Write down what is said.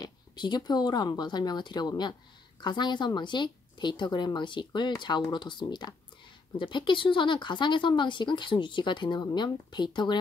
비교표로 한번 설명을 드려보면 가상회선 방식, 데이터그램 방식을 좌우로 뒀습니다. 먼저 패킷 순서는 가상회선 방식은 계속 유지가 되는 반면 데이터그램